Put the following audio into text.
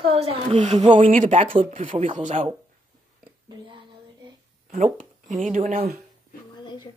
Close out. Well, we need the backflip before we close out. Do that another day. Nope. We need to do it now. My legs are.